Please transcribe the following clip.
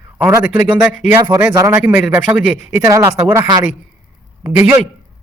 অনরা দেইক্তো লাইগ্গন দে, ইয়ার ফরে যারা নাকি মেডির ব্যবসা গইজ্জে, ইতারা রাস্তা উয়ারে হাঁড়ি গেইয়ই।